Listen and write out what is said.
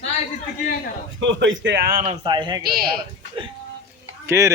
ওই যে আনাম সাই হ্যাঁ। কে?